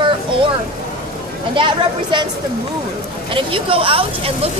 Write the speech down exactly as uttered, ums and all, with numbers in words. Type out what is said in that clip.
Orb. And that represents the moon. And if you go out and look